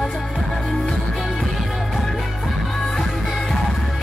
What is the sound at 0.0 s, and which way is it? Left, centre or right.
Music, centre.